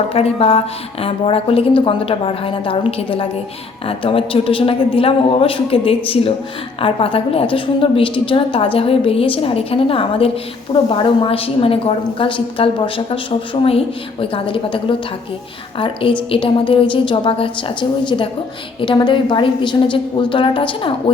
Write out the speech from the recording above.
তরকারি বা বড়া করলে কিন্তু গন্ধটা বার হয় না, দারুণ খেতে লাগে। তো আমার ছোটো সোনাকে দিলাম, ও আবার শুকে দেখছিল। আর পাতাগুলো এত সুন্দর বৃষ্টির জন্য তাজা হয়ে বেরিয়েছে না। আর এখানে না আমাদের পুরো 12 মাসই, মানে গরমকাল, শীতকাল, বর্ষাকাল সব সময়ই ওই গাঁদালি পাতাগুলো থাকে। আর এই এটা আমাদের ওই যে জবা গাছ আছে, ওই যে দেখো, এটা আমাদের ওই বাড়ির পিছনে যে কুলতলাটা আছে না, ওই।